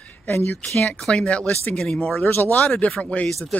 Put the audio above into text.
and you can't claim that listing anymore. There's a lot of different ways that this